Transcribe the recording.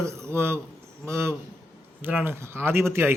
എന്താണ് ആധിപത്യമായി.